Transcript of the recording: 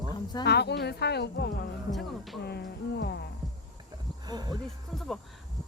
감사합니다. 아, 오늘 사회 오빠 봐. 최근 오빠. 응, 우와. 어디 손 서봐.